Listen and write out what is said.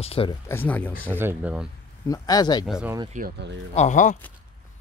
Törött. Ez nagyon szép. Ez egybe van. Na, ez egybe van. Ez valami fiatal év. Aha.